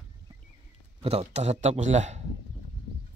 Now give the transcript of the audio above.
Katsotaan, sattaako sillä.